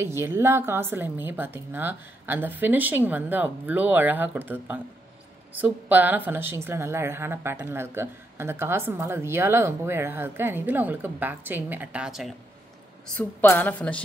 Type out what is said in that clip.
எல்லா காசுலையுமே பார்த்தீங்கன்னா அந்த ஃபினிஷிங் வந்து அவ்வளோ அழகாக கொடுத்துருப்பாங்க. சூப்பரான ஃபினிஷிங்ஸில் நல்ல அழகான பேட்டர்னில் இருக்குது. அந்த காசு மாலை ரியலாக ரொம்பவே அழகாக இருக்குது. அண்ட் இதில் உங்களுக்கு பேக் செயினுமே அட்டாச் ஆகிடும். சூப்பரான ஃபினிஷிங்.